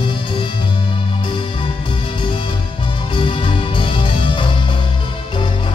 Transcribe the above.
(no speech)